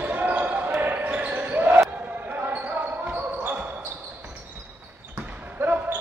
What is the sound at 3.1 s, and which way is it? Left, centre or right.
Basketball bounce, right.